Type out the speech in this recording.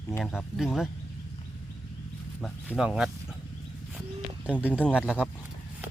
เนียนครับ ดึงเลย มาพี่น้องงัด ทั้งดึงทั้งงัดแล้วครับ